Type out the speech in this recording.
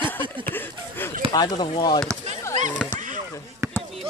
Hi to the vlog.